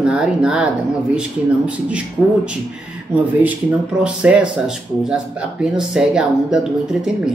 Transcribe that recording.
Em nada, uma vez que não se discute, uma vez que não processa as coisas, apenas segue a onda do entretenimento.